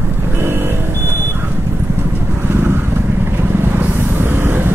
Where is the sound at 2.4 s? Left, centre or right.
Right.